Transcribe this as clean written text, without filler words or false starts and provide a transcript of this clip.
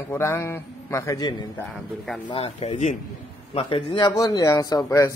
Kurang magazine, kita ambilkan magazine. Magazinnya pun yang